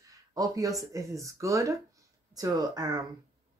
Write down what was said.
Ophiuchus, it is good to